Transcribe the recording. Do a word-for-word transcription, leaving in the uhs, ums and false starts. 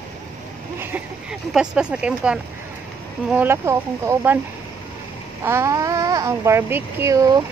Paspas na kay ko. Mula ko akong kauban. Ah, ang barbecue.